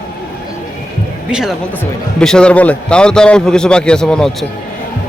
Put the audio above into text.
20,000 বলতেছে ভাই। 20,000 বলে, তাহলে তার অল্প কিছু বাকি আছে মনে হচ্ছে।